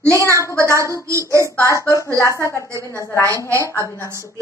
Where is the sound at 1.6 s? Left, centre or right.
Left.